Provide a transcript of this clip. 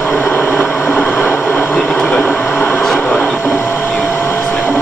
で、駅が違いっていうことですね。